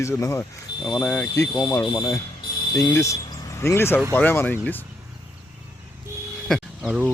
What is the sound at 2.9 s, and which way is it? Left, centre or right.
Speech, left.